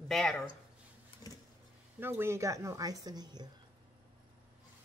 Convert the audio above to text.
Batter. No, we ain't got no icing in here.